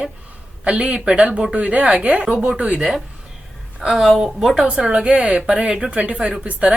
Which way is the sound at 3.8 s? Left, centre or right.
Centre.